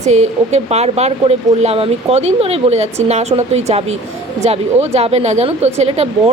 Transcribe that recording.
ওকে বারবার করে বললাম, আমি কদিন ধরে বলে যাচ্ছি, না শোনা তুই যাবি যাবি, ও যাবে না জানো তো। ছেলেটা বড়।